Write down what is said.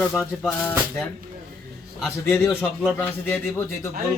ব্রাঞ্চে দেন। আচ্ছা, দিয়ে দিব, সবগুলো ব্রাঞ্চে দিয়ে দিব, যেহেতু।